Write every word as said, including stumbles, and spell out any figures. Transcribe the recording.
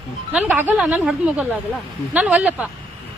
ನನ್ಗೆ ಆಗಲ್ಲ, ನನ್ ಹಡ್ದು ಮುಗಲ್ಲ ಆಗಲ್ಲ, ನಾನು ಒಲ್ಲೆಪ್ಪ.